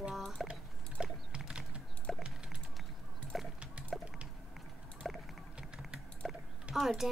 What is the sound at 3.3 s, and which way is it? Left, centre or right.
Pig, centre.